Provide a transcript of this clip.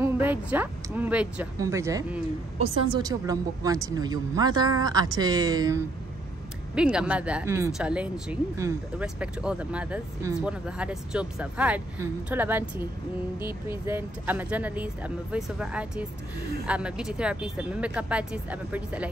Mumbejja, Mumbejja. Mumbejja, eh? Mm. Osanze otya obulamu bwokuba nti no your mother ate? Being a mother is challenging. Respect to all the mothers. It's one of the hardest jobs I've had. Tolaba nti ndi present, I'm a journalist, I'm a voiceover artist, I'm a beauty therapist, I'm a makeup artist, I'm a producer. Like.